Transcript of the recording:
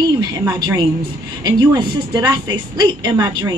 In my dreams, and you insist that I stay sleep in my dreams.